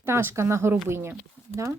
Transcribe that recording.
Пташка на горобині. Да?